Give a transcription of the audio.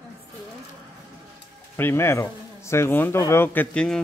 Así es. Primero. Segundo, veo que tiene un